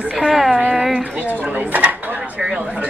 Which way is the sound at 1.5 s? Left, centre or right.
Right.